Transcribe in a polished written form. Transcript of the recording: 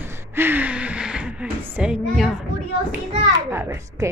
Ay, señor. Curiosidades. A ver, ¿qué?